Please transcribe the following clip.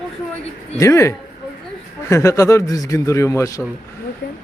Hoşuma gitti. Değil mi? Ne kadar düzgün duruyor maşallah. Bakın.